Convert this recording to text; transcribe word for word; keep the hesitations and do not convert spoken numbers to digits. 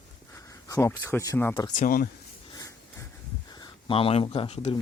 Хлопець хоче на атракціони. Мама йому каже, що.